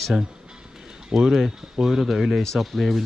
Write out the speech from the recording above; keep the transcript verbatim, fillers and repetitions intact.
Euro, euro da öyle hesaplayabilir.